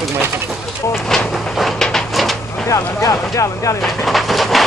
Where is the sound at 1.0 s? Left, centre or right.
Centre.